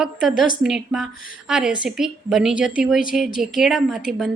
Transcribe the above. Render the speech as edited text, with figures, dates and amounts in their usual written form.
ફક્ત 10 મિનિટમાં આ રેસીપી બની જતી હોય છે, જે કેળામાંથી બનતી.